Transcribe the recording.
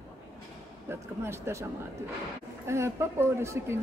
Jatkamaan sitä samaa työtä. Vapaudessakin.